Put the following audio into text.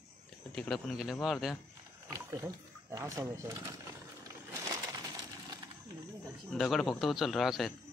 तिकडे पण गेले बा अर्ध्या. दगड फक्त उचल, रास आहेत.